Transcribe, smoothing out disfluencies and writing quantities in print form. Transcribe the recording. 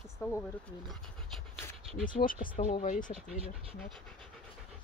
Столовый ротвейлер. Есть ложка столовая, есть ротвейлер. Вот.